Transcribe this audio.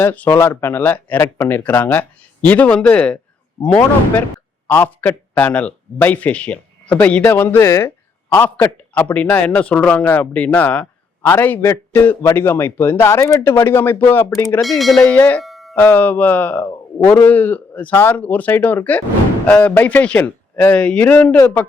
Solar பேனலை erect பண்ணியிருக்கிறாங்க. இது வந்து mono PERC of cut panel bifacial. இப்போ இதை வந்து ஆஃப் கட் அப்படின்னா என்ன சொல்றாங்க அப்படின்னா அரை வெட்டு வடிவமைப்பு. இந்த அரைவெட்டு வடிவமைப்பு அப்படிங்கிறது இதுலேயே ஒரு சைடும் இருக்கு, பைஃபேஷியல் இரண்டு.